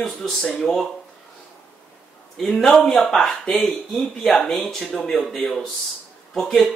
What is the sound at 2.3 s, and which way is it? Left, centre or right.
Speech, centre.